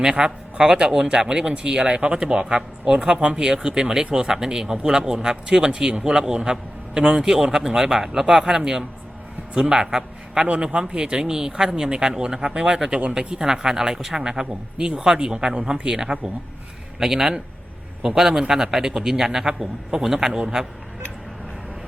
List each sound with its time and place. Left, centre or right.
0.0 s a man's voice: centre